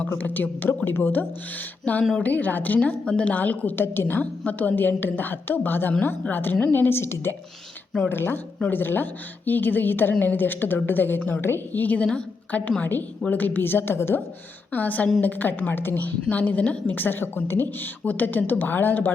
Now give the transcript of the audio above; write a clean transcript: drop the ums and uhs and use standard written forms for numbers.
ಮಕ್ಕಳು ಪ್ರತಿಯೊಬ್ಬರು ಕುಡಿಬೋದು. ನಾನು ನೋಡಿರಿ ರಾತ್ರಿನ ಒಂದು 4 ಉತ್ತತ್ತಿನ ಮತ್ತು ಒಂದು 8ರಿಂದ 10 ಬಾದಾಮನ್ನ ರಾತ್ರಿನ ನೆನೆಸಿಟ್ಟಿದ್ದೆ. ನೋಡಿದ್ರಲ್ಲ, ಈಗ ಇದು ಈ ಥರ ನೆನೆದು ಎಷ್ಟು ದೊಡ್ಡದಾಗೈತೆ ನೋಡಿರಿ. ಈಗ ಇದನ್ನು ಕಟ್ ಮಾಡಿ ಒಳಗಲ್ಲಿ ಬೀಜ ತೆಗೆದು ಸಣ್ಣಗೆ ಕಟ್ ಮಾಡ್ತೀನಿ. ನಾನು ಇದನ್ನು ಮಿಕ್ಸರ್ಗೆ ಹಾಕ್ಕೊತೀನಿ. ಉತ್ತತ್ತಿ ಅಂತೂ ಭಾಳ ಅಂದ್ರೆ ಭಾಳ.